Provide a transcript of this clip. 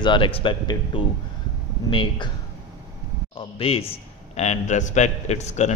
Are expected to make a base and respect its current.